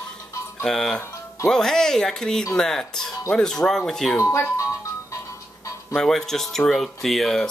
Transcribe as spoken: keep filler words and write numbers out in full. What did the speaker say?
Uh, whoa, hey, I could have eaten that. What is wrong with you? What? My wife just threw out the uh,